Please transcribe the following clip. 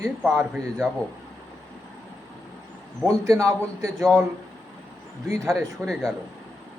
পার হয়ে যাব। বলতে না বলতে জল দুই ধারে সরে গেল।